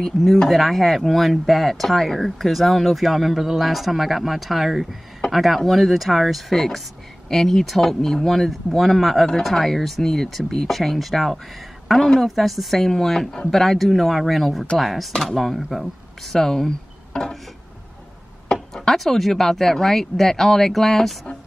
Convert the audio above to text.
Knew that I had one bad tire, because I don't know if y'all remember the last time I got my tire, I got one of the tires fixed, and he told me one of my other tires needed to be changed out. I don't know if that's the same one, but I do know I ran over glass not long ago. So I told you about that, right? That all that glass.